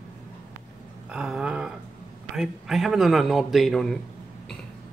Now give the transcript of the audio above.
I haven't done an update on.